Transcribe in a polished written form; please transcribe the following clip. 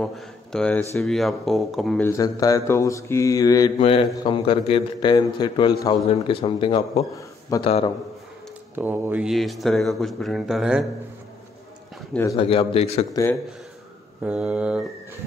तो ऐसे भी आपको कम मिल सकता है। तो उसकी रेट में कम करके 10 से 12,000 के समथिंग आपको बता रहा हूँ। तो ये इस तरह का कुछ प्रिंटर है, जैसा कि आप देख सकते हैं।